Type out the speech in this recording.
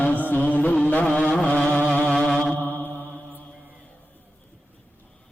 Rasulullah.